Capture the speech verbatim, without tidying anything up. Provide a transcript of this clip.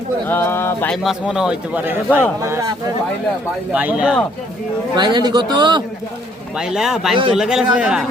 আহ, বাইম মাছ মনে হইতে পারে, বাইম মাছ। বাইলা। বাইলানি কত? বাইলা বাইম চলে গেলে।